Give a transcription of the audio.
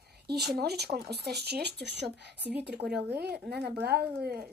І ще ножичком ось це чищу, щоб світлі кольори не набрали.